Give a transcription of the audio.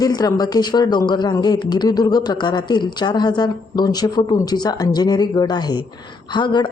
त्र्यंबकेश्वर डोंगर रांगेत गिरिदुर्ग प्रकारातील 4200 फूट उंचीचा अंजनेरी गड आहे. हा गड.